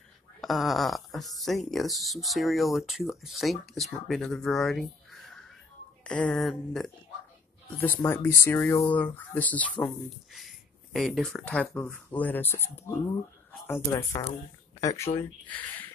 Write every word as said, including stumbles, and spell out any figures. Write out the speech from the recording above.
Uh, I think, yeah, this is some Serriola too. I think this might be another variety. And this might be Serriola. This is from a different type of lettuce. It's blue, uh, that I found, actually.